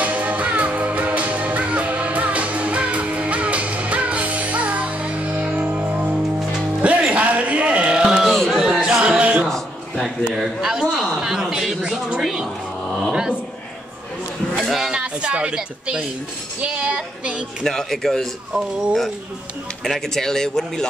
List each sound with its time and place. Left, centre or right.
0.0 s music: right
8.0 s a sound: centre
8.3 s a sound: centre
8.5 s chatter: centre
9.0 s music: right
10.2 s a man's voice: centre
14.6 s a sound: centre
14.9 s a woman's voice: right
17.6 s speech: centre
18.5 s a man's voice: centre
19.8 s speech: centre